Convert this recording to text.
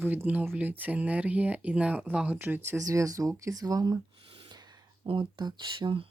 Відновлюється енергія і налагоджується зв'язок із вами. От так що.